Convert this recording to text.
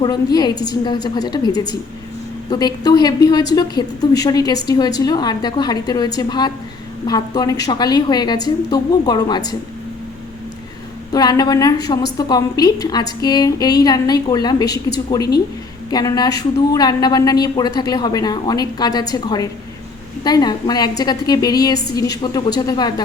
ফোড়ন দিয়ে এই চিচিঙ্গা ভাজাটা ভেজেছি। তো দেখতেও হেভি হয়েছিল, খেতে তো ভীষণই টেস্টি হয়েছিল। আর দেখো হাঁড়িতে রয়েছে ভাত, ভাত তো অনেক সকালেই হয়ে গেছে, তবুও গরম আছে। তো রান্নাবান্নার সমস্ত কমপ্লিট। আজকে এই রান্নাই করলাম, বেশি কিছু করিনি, কেননা শুধু রান্নাবান্না নিয়ে পড়ে থাকলে হবে না, অনেক কাজ আছে ঘরের, তাই না? মানে এক জায়গা থেকে বেরিয়ে এসেছি, জিনিসপত্র গোছাতে হবে। আর।